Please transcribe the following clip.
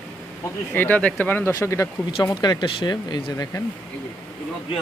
এটা দেখতে পারেন দর্শক, এটা খুবই চমৎকার একটা শেপ, এই যে দেখেন। এই যে এগুলো।